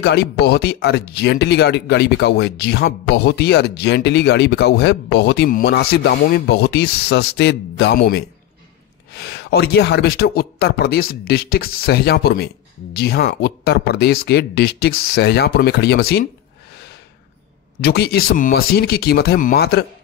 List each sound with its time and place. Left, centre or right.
0.0 s speech: left
9.4 s speech: left
17.7 s speech: left